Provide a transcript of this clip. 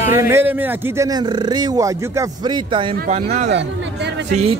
Primero, mira, aquí tienen rigua, yuca frita, empanada. Sí,